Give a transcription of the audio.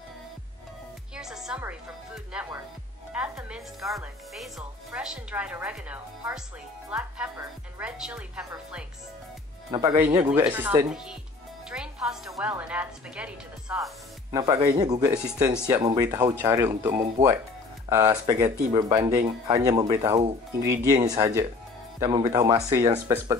Here's a summary from Food Network. Add the minced garlic, basil, fresh and dried oregano, parsley, black pepper, and red chili pepper flakes. Nampak gayanya Google Assistant. Drain pasta well and add spaghetti to the sauce. Nampak gayanya Google Assistant siap memberitahu cara untuk membuat spaghetti berbanding hanya memberitahu ingredientnya sahaja dan memberitahu masa yang